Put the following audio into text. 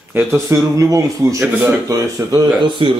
Это сыр в любом случае, да, это сыр. То есть это сыр.